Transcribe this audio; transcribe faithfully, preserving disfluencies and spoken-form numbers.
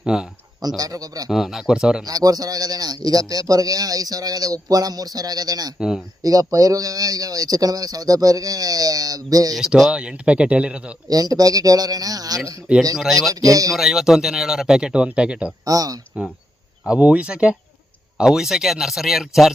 ಹಾಂ. ಒಂದು ತಾಟ್ರ ಗೊಬ್ಬರ. ಹಾಂ, ನಾಲ್ಕೂವರೆ ಸಾವಿರ. ನಾಲ್ಕೂವರೆ ಸಾವಿರ ಆಗದೆ ಅಣ್ಣ. ಈಗ ಪೇಪರ್ಗೆ ಐದು ಸಾವಿರ ಆಗದೆ, ಉಪ್ಪು ಅಣ್ಣ ಮೂರು ಸಾವಿರ ಆಗದೆ ಅಣ್ಣ. ಹಾಂ. ಈಗ ಪೈರುಗೆ ಈಗ ಹೆಚ್ಚು ಕಡಿಮೆ ಸೌದೆ ಪೈರಿಗೆ ಬೆ- ಎಷ್ಟು? ಎಂಟು ಪ್ಯಾಕೆಟ್ ಹೇಳಿರೋದು. ಎಂಟು ಪ್ಯಾಕೆಟ್ ಹೇಳೋರಣ್ಣ. ಎಂಟುನೂರ ಐವತ್ತು, ಎಂಟುನೂರ ಐವತ್ತು ಅಂತೇನೋ ಹೇಳೋರ ಪ್ಯಾಕೆಟ್, ಒಂದು ಪ್ಯಾಕೆಟ್. ಹಾಂ. ಹಾಂ, ಅವು ಊಹಿಸಕ್ಕೆ ಅವು ಊಹಿಸಕ್ಕೆ ನರ್ಸರಿ ಚಾರ್ಜ್.